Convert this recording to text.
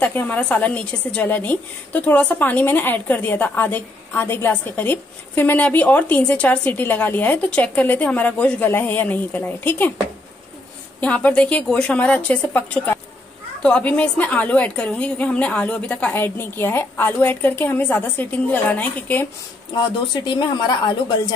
ताकि हमारा सालन नीचे से जला नहीं। तो थोड़ा सा पानी मैंने ऐड कर दिया था, आधे आधे ग्लास के करीब। फिर मैंने अभी और 3 से 4 सीटी लगा लिया है। तो चेक कर लेते हैं हमारा गोश्त गला है या नहीं गला है, ठीक है। यहाँ पर देखिए गोश्त हमारा अच्छे से पक चुका है। तो अभी मैं इसमें आलू ऐड करूंगी क्योंकि हमने आलू अभी तक ऐड नहीं किया है। आलू ऐड करके हमें ज्यादा सीटी नहीं लगाना है क्योंकि 2 सीटी में हमारा आलू गल जाए।